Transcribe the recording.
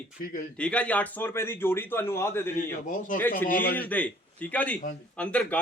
ٹھیک ہے جی۔ ٹھیک آ جی، 800 روپے دی جوڑی تہانوں آہ دے دینی آ۔ بہت سستا ایہہ شنیل دے، ٹھیک آ جی۔ اندر۔